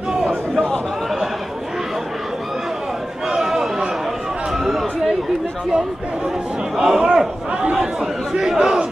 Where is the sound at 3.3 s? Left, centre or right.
Centre.